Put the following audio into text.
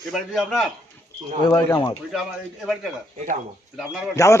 এ বাড়িটি আপনার? ওই বাড়িটা আমার। ওইটা আমার। এ বাড়িটা কার? এটা আমার। এটা আপনার বাড়ি? যাওয়া।